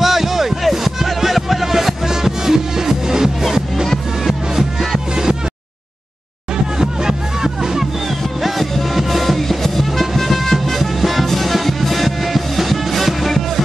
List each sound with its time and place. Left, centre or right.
0.0 s a sound: centre
5.1 s music: right
6.8 s music: right
8.4 s music: centre